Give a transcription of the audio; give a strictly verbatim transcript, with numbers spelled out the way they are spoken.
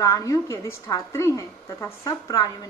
प्राणियों की अधिष्ठात्री हैं तथा सब प्राणियों में।